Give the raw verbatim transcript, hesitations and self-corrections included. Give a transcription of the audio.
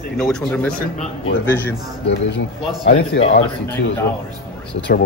You know which ones are missing? The Vision. The Vision. I didn't see an Odyssey two as well. So Turbo.